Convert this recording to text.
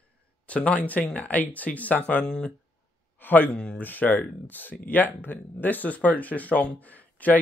to 1987 home shirt. Yep, this is purchased from J.